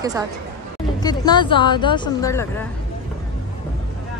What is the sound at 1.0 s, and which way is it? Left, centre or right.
Speech, centre.